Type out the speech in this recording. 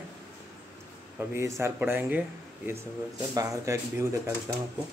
अभी ये सर पढ़ाएंगे। ये सब सर बाहर का एक व्यू दिखा देता हूँ आपको।